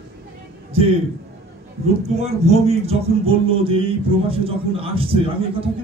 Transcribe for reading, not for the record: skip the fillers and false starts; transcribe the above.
যে রূপকুমার ভৌমিক যখন বলল যে এই প্রবাসে যখন আসছে, আমি কথা।